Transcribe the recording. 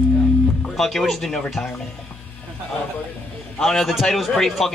Fuck it, we'll just do no retirement. I don't know, the title is pretty fucking.